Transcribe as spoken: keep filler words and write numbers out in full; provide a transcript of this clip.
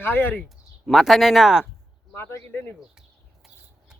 হারি হারি। মাথায় নাই না? মাথা কিলে নিব।